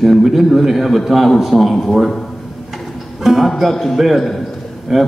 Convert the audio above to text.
And we didn't really have a title song for it. And I got to bed.